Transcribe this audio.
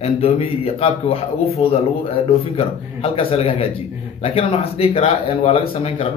Doomihii iyo qaabkii wax ugu fududa lagu dhoofin karo halkaasa laga hagaajiyey. Laakiin an waxaan is dhihi karaa waa laga samayn karaa.